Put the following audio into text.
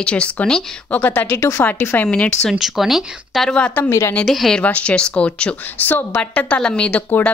చేసుకొని ఒక 30 to 45 minutes ఉంచుకొని తర్వాత మీరు అనేది హెయిర్ వాష్ చేసుకోవచ్చు. సో బట్టతల మీద కూడా.